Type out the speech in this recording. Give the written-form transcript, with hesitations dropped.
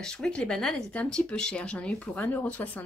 Je trouvais que les bananes, elles étaient un petit peu chères. J'en ai eu pour 1,70 €.